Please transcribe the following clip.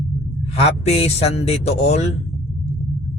Happy Sunday to all.